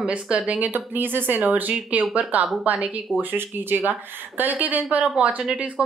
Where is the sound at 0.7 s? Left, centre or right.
Right.